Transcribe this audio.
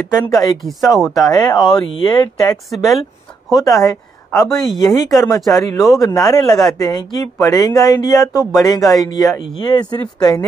वेतन का एक हिस्सा होता है और ये टैक्सेबल होता है। अब यही कर्मचारी लोग नारे लगाते हैं कि पढ़ेगा इंडिया तो बढ़ेगा इंडिया। ये सिर्फ कहने।